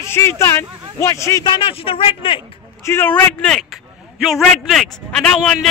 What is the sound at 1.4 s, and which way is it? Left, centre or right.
Speech, left.